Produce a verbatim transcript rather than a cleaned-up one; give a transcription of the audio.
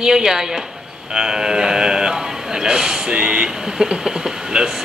Nhiêu giờ vậy? Uh, let's see. Let's.